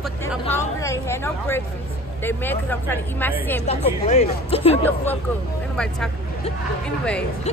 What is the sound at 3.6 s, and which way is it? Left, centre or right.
Speech, centre.